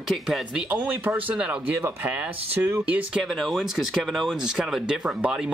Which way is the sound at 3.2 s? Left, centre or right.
Centre.